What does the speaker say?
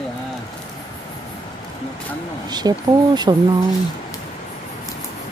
Xe bố số nó.